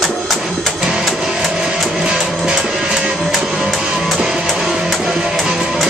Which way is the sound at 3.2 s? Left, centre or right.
Centre.